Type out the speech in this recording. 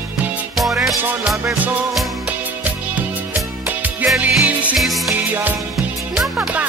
Por eso la besó. Y él insistía. No, papá.